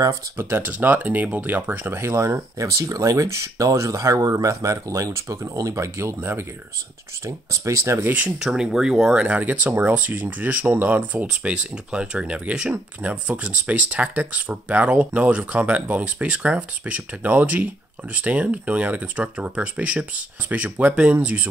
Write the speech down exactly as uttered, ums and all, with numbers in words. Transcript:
But that does not enable the operation of a Heighliner. They have a secret language, knowledge of the higher order mathematical language spoken only by guild navigators. That's interesting. Space navigation, determining where you are and how to get somewhere else using traditional non-fold space interplanetary navigation. You can have a focus on space tactics for battle, knowledge of combat involving spacecraft, spaceship technology, understand, knowing how to construct and repair spaceships, spaceship weapons, use of